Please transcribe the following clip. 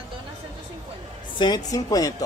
Dona 150. 150.